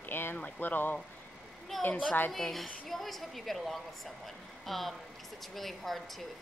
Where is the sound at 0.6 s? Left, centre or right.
Left.